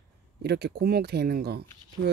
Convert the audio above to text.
이렇게 고목 되는 거.